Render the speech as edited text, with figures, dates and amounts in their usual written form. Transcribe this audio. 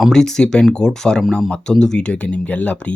Amrit sheep and goat ಫಾರಮ್ನ ಮತ್ತೊಂದು ವಿಡಿಯೋಗೆ ನಿಮಗೆಲ್ಲ.